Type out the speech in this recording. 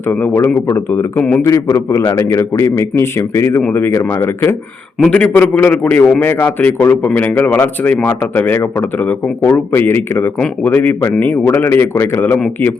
வந்து ஒழுங்குபடுத்துவதற்கு முந்திரி பருப்புகள் அடங்கியிருக்கக்கூடிய மெக்னீசியம் பெரிதும் உதவிகரமாக இருக்கு. முந்திரி பருப்புகள் இருக்கக்கூடிய ஒமேகா 3 கொழுப்பு அமிலங்கள் வளர்ச்சிதை மாற்றத்தை வேகப்படுத்துறதுக்கும் கொழுப்பை எரிக்கிறதுக்கும் உதவி பண்ணி உடல் எடையை குறைக்கிறதுல முக்கிய